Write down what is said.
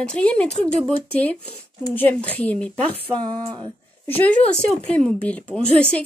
Trier mes trucs de beauté. Donc j'aime trier mes parfums. Je joue aussi au Playmobil. Bon, je sais.